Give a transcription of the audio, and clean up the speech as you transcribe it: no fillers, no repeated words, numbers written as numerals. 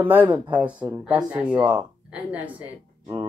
A moment person. That's who you are. And that's it.